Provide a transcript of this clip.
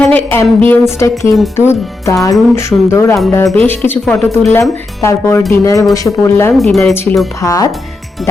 এখানের অ্যাম্বিয়েন্সটা কিন্তু দারুণ সুন্দর। আমরা বেশ কিছু ফটো তুললাম, তারপর ডিনারে বসে পড়লাম। ডিনারে ছিল ভাত,